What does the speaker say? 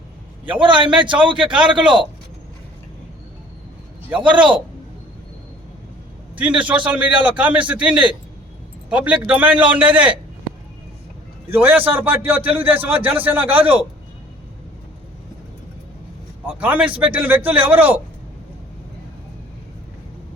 ఎవరు ఆమె చావుకి కారకులు? ఎవరు? తిండి సోషల్ మీడియాలో కామెంట్స్ తిండి, పబ్లిక్ డొమైన్లో ఉండేదే. ఇది వైఎస్ఆర్ పార్టీ, తెలుగుదేశమా, జనసేన కాదు. ఆ కామెంట్స్ పెట్టిన వ్యక్తులు ఎవరు?